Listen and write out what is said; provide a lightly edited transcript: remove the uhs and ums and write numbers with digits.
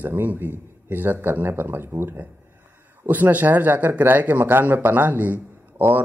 ज़मीन भी हिजरत करने पर मजबूर है। उसने शहर जाकर किराए के मकान में पनाह ली और।